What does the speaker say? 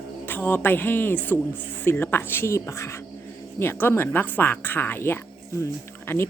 ทอไปให้ศูนย์ศิลปาชีพอะค่ะ เนี่ยก็เหมือนว่าฝากขายอะ อันนี้